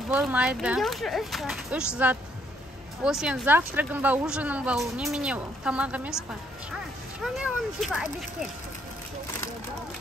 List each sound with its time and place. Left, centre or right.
0.1 s speech: centre
3.0 s speech: centre
7.2 s speech: centre